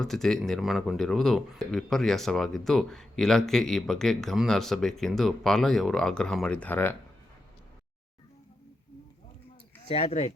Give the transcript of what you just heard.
ಪರಿಸ್ಥಿತಿ ನಿರ್ಮಾಣಗೊಂಡಿರುವುದು ವಿಪರ್ಯಾಸವಾಗಿದ್ದು, ಇಲಾಖೆ ಈ ಬಗ್ಗೆ ಗಮನ ಹರಿಸಬೇಕೆಂದು ಪಾಲಾಯಿ ಅವರು ಆಗ್ರಹ ಮಾಡಿದ್ದಾರೆ.